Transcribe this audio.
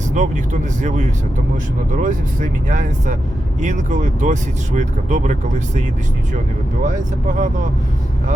Знов ніхто не з'явився, тому що на дорозі все міняється інколи досить швидко. Добре, коли все їдеш, нічого не відбувається поганого.